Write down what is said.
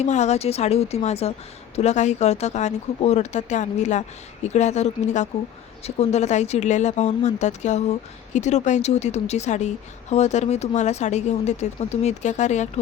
महागाची साडी होती माझं, तुला काही कळतं का? आणि खूप ओरडतात त्या अन्वीला. इकडे आता रुक्मिणी काकू शकुंतलाताई चिडलेल्या पाहून म्हणतात की अहो, किती रुपयांची होती तुमची साडी? हवं तर मी तुम्हाला साडी घेऊन देते, पण तुम्ही इतक्या का रिॲक्ट?